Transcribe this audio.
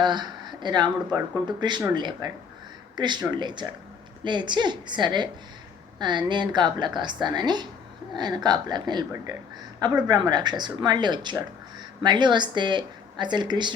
రాముడు పడుకుంటూ కృష్ణుడు లేపాడు. కృష్ణుడు లేచాడు. లేచి సరే నేను కాపలా కాస్తానని ఆయన కాపలాకి నిలబడ్డాడు. అప్పుడు బ్రహ్మరాక్షసుడు మళ్ళీ వచ్చాడు. మళ్ళీ వస్తే అసలు కృష్ణుడు.